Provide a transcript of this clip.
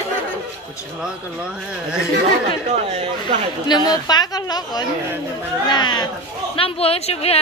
Nws mus pab koj hlob ko na. Noj npua sib puas yog?